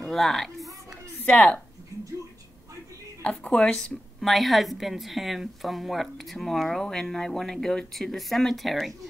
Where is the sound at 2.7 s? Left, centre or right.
Right.